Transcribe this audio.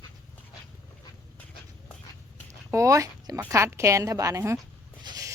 โอ้ย จะมาขัดแขนแท้บาดนี้ฮะ